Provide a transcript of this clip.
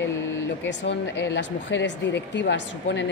Lo que son las mujeres directivas suponen.